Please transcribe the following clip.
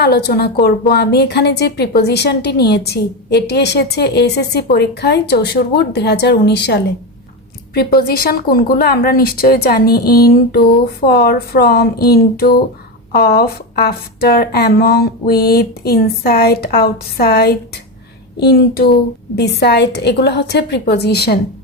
আলোচনা করব। আমি এখানে যে প্রিপোজিশনটি নিয়েছি, এটি এসেছে এইচএসসি পরীক্ষায় যশোর বোর্ড 2019 সালে। প্রিপোজিশন কোনগুলো আমরা নিশ্চয়ই জানি: in, to, for, from, into, of, after, among, with, inside, outside, into, beside, এগুলো হচ্ছে প্রিপোজিশন।